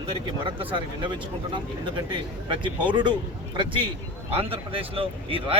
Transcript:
అందరికీ మరొక్కసారి విన్నవించుకుంటున్నాం. ఎందుకంటే ప్రతి పౌరుడు, ప్రతి ఆంధ్రప్రదేశ్లో ఈ.